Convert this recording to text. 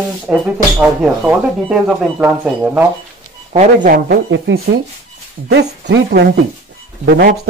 Everything are here. So all the details of the implants are here. Now, for example, if we see this 320 denotes